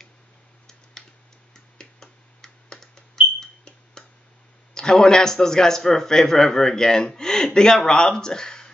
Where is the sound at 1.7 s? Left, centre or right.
Centre.